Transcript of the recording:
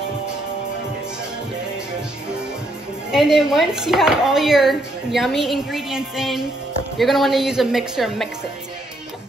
And then once you have all your yummy ingredients in, you're gonna wanna use a mixer and mix it.